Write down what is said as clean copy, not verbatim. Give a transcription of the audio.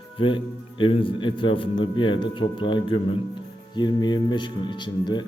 Ve evinizin etrafında bir yerde toprağa gömün. 20-25 gün içinde.